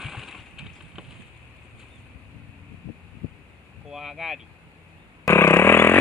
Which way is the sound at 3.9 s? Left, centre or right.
Centre.